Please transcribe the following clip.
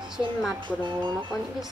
Trên mặt của đồng hồ nó có những cái.